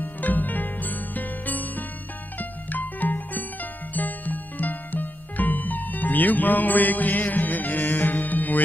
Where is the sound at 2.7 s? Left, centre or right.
Left.